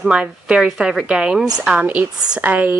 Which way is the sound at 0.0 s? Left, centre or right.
Centre.